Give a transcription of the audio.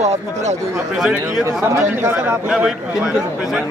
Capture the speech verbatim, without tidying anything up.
आप इधर आ जाओ। प्रेजेंट किए थे। मैं वही प्रेजेंट।